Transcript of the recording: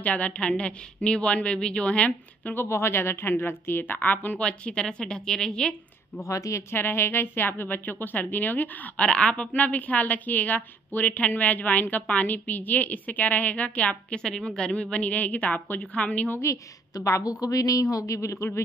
ज़्यादा ठंड है, new born baby जो हैं तो उनको बहुत ज़्यादा ठंड लगती है, तो आप उनको अच्छी तरह से ढके रहिए, बहुत ही अच्छा रहेगा। इससे आपके बच्चों को सर्दी नहीं होगी। और आप अपना भी ख्याल रखिएगा, पूरे ठंड में अजवाइन का पानी पीजिए। इससे क्या रहेगा कि आपके शरीर में गर्मी बनी रहेगी तो आपको जुकाम नहीं होगी, तो बाबू को भी नहीं होगी बिल्कुल भी।